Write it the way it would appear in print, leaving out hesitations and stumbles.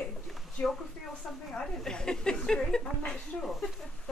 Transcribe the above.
Geography or something? I don't know. History? I'm not sure.